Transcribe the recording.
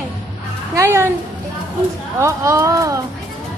Ngayon, oo.